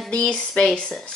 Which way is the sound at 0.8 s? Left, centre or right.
Centre.